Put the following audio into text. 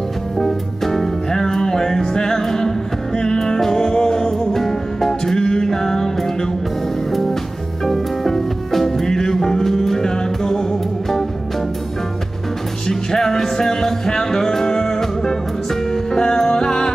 And lays them in a row to now in the water. With the wood I go. She carries in the candles and lights.